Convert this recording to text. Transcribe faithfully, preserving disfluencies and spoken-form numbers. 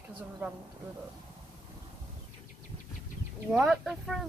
Because everybody will do it. What if